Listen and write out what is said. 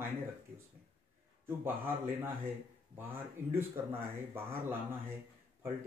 मायने रखती है उसमें। जो बाहर लेना है, बाहर इंड्यूस करना है, बाहर लाना है, फॉल्टी।